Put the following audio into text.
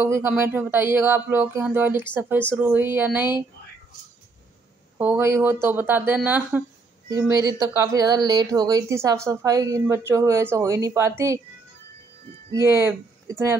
भी कमेंट में बताइएगा आप लोगों के यहाँ दिवाली की सफाई शुरू हुई या नहीं, हो गई हो तो बता देना। क्योंकि मेरी तो काफ़ी ज़्यादा लेट हो गई थी साफ़ सफाई, इन बच्चों की वजह से हो ही नहीं पाती। ये इतने।